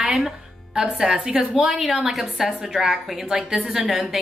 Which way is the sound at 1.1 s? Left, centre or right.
Right.